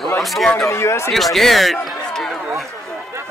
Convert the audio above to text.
I'm scared though. You're scared?